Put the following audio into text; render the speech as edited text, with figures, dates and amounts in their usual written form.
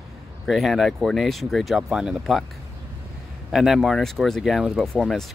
Great hand-eye coordination, great job finding the puck. And then Marner scores again with about 4 minutes to